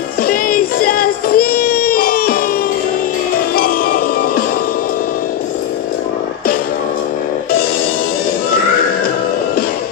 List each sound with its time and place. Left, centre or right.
0.3 s child singing: left
3.5 s music: left